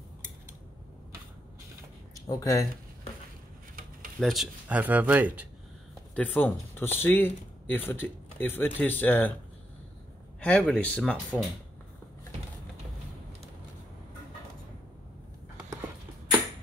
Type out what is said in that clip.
Okay, let's have a wait the phone to see if it is a heavily smartphone.